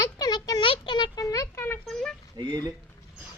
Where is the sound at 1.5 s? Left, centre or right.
Left.